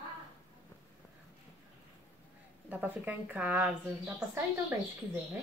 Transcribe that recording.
Dá pra ficar em casa, dá pra sair também se quiser, né?